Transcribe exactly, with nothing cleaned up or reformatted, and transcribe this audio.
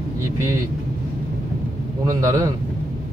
이 비 오는 날은.